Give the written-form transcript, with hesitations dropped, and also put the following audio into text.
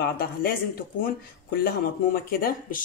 بعضها، لازم تكون كلها مضمومة كده.